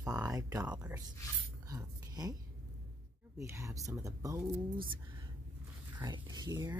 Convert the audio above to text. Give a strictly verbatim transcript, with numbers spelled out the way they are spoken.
Five dollars. Okay. We have some of the bows right here.